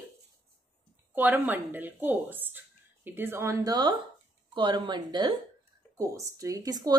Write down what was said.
Coromandel coast. It is on the Coromandel coast. तो ये किस कोस्ट?